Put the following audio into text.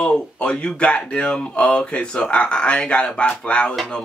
Oh, you got them. Oh, okay, so I ain't gotta buy flowers no